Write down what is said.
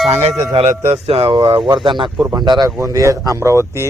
सांगायचं झालं तर Wardha, Nagpur, Bhandara, Gondia, Amravati.